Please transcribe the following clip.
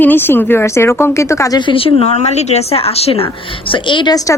Finishing viewers, এরকম কিন্তু কাজের ফিনিশিং নর্মালি ড্রেসে আসে না। সো এই ড্রেসটা।